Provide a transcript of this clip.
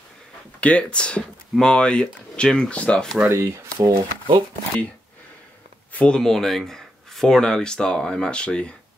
Get my gym stuff ready for the morning, for an early start. I'm actually